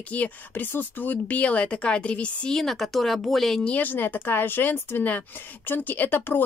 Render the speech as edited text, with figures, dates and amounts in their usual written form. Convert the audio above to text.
Присутствует белая такая древесина, которая более нежная, такая женственная. Девчонки, это просто.